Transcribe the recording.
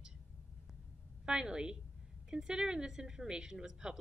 Finally, considering this information was published.